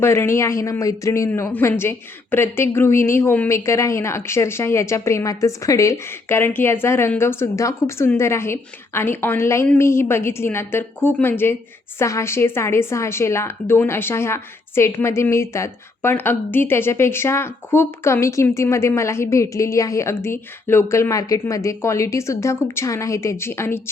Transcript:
बरणी आहे ना मैत्रिणींनो, म्हणजे प्रत्येक गृहिणी होममेकर आहे ना अक्षरशः याच्या प्रेमातच पडेल, कारण की याचा रंगसुद्धा खूप सुंदर आहे. आणि ऑनलाईन मी ही बघितली ना तर खूप म्हणजे 600 650ला दोन अशा ह्या सेटमध्ये मिळतात, पण अगदी त्याच्यापेक्षा खूप कमी किमतीमध्ये मला ही भेटलेली आहे अगदी लोकल मार्केटमध्ये. क्वालिटीसुद्धा खूप छान आहे त्याची आणि.